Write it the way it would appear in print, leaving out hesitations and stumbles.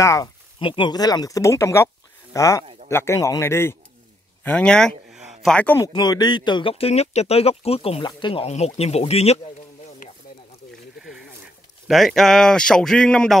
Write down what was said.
Là một người có thể làm được tới 400 gốc. Đó, lặt cái ngọn này đi. Đó nha. Phải có một người đi từ gốc thứ nhất cho tới gốc cuối cùng lặt cái ngọn, một nhiệm vụ duy nhất. Đấy, sầu riêng năm đầu.